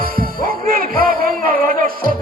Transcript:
ফখরুল খাঁ বাংলার রাজস্ব।